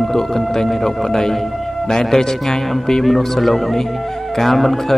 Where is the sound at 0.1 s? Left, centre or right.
Centre.